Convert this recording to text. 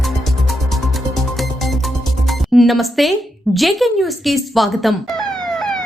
నమస్తే, JK news కి స్వాగతం.